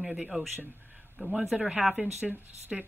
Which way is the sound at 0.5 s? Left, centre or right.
Right.